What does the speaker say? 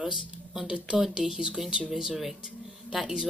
On the third day, he's going to resurrect. That is.